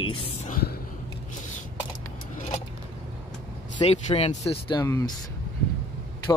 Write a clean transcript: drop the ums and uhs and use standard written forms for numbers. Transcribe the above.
Safetran Systems